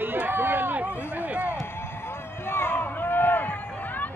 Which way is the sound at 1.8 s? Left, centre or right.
Left.